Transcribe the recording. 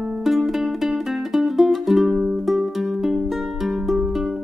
(no speech)